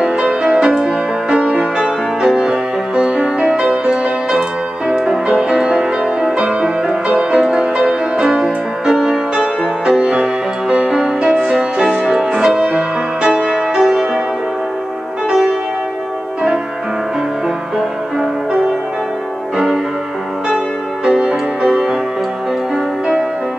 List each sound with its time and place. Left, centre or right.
0.0 s music: right
3.9 s music: centre
9.8 s music: centre
15.2 s music: centre
19.5 s music: centre